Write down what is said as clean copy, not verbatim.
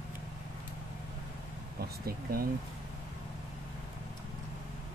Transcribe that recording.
Pastikan.